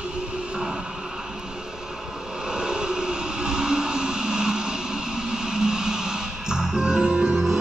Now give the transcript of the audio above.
(no speech)